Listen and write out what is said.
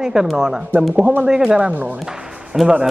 කරනවා නම් දැන් කොහොමද ඒක කරන්න ඕනේ? අනිවාර්යයෙන්.